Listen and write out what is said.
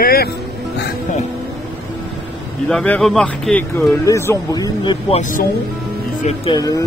Il avait remarqué que les ombrines, les poissons, ils étaient